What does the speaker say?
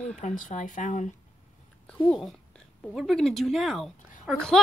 Blueprints that I found. Cool. But what are we gonna do now? Our club.